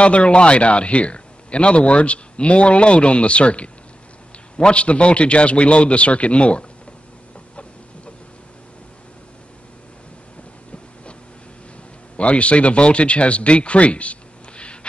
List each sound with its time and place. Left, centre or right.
0.0 s a man's voice: left
12.2 s speech: left
14.6 s a sound: left